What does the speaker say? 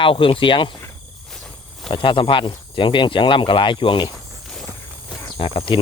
าวเครื่องเสียง ประชาสัมพันธ์ เสียงเพลงเสียงลำก็หลายช่วงนี้ กฐิน